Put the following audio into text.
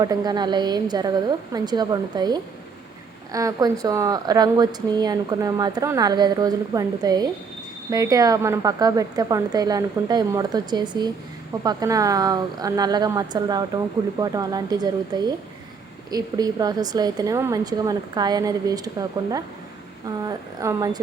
కానీ అలా ఏం జరగదు, మంచిగా పండుతాయి. కొంచెం రంగు వచ్చినాయి అనుకున్నవి మాత్రం 4-5 రోజులకు పండుతాయి. బయట మనం పక్కా పెడితే పండుతాయి ఇలా అనుకుంటే అవి ముడత వచ్చేసి ఓ పక్కన నల్లగా మచ్చలు రావటం, కుళ్ళిపోవటం అలాంటివి జరుగుతాయి. ఇప్పుడు ఈ ప్రాసెస్లో అయితేనేమో మంచిగా మనకు కాయ అనేది వేస్ట్ కాకుండా మంచిగా.